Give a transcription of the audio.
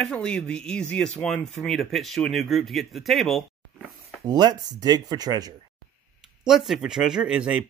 Definitely the easiest one for me to pitch to a new group to get to the table. Let's Dig for Treasure. Let's Dig for Treasure is a